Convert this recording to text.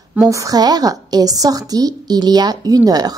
Mon frère est sorti il y a une heure.